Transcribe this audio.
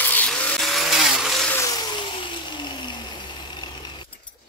(no speech)